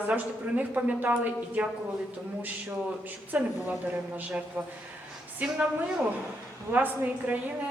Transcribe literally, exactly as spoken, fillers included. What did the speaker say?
Завжди про них пам'ятали і дякували, тому що щоб це не була даремна жертва. Всім нам миру, власної країни.